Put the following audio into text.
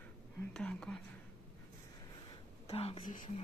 Вот так вот. Так, здесь у нас.